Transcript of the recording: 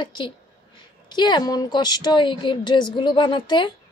কি কি এমন কষ্ট এই ড্রেসগুলো বানাতে।